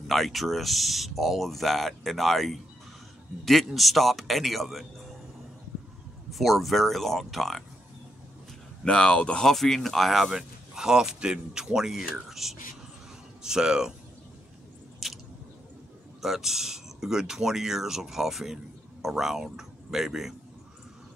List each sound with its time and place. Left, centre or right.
0.0 s speech: centre
6.3 s speech: centre
8.8 s speech: centre
9.5 s speech: centre
15.0 s a sound: centre
16.2 s speech: centre